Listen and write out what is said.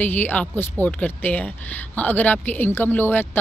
ये आपको सपोर्ट करते हैं। हाँ, अगर आपकी इनकम लो है।